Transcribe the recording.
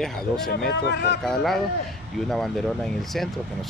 A 12 metros por cada lado y una banderona en el centro que nos